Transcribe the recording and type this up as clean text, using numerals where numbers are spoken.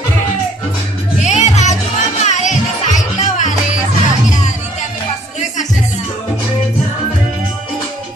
ए राजू मामा, अरे ना साईडला वा रे, सांग यार, इथे आम्ही बसलोय कशाला?